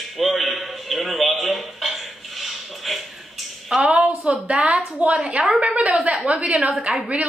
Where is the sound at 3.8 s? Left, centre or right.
Right.